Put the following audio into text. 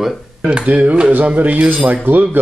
What I'm going to do is I'm going to use my glue gun.